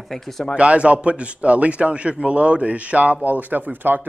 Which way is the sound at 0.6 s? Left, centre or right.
Right.